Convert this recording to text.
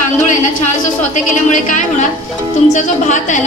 तांदूळ आहे ना छान असं सौते केल्यामुळे काय होणार, तुमचा जो भात आहे ना.